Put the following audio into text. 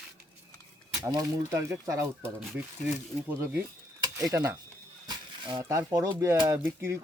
আমার মূল টার্গেট চারা উৎপাদন, বিক্রির উপযোগী এটা না। তারপরেও বিক্রি।